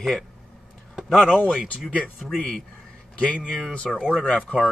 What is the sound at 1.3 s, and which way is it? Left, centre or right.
Speech, centre.